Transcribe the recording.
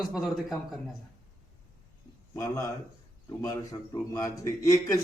पदावरती काम करण्याचा? मला तुम्हाला सांगतो, माझं एकच.